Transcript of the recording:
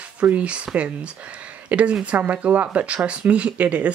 free spins. It doesn't sound like a lot, but trust me, it is.